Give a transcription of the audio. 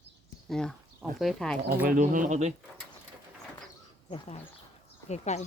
เนี่ยออกไปถ่าย ออกไปดูข้างนอกดิ จะถ่ายใกล้ๆ